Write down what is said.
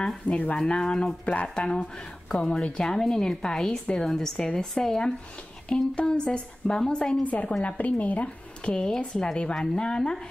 El banano, plátano, como lo llamen en el país de donde ustedes sean. Entonces vamos a iniciar con la primera, que es la de banana.